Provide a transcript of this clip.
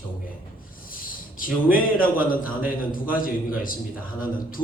경외. 경외라고 하는 단어에는 두 가지 의미가 있습니다. 하나는.